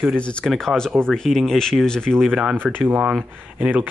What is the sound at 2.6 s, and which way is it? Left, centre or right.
Speech, centre.